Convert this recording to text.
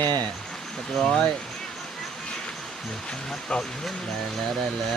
เรียบร้อย เดี๋ยวต้องมัดต่ออีกนิดนึง ได้แล้วได้แล้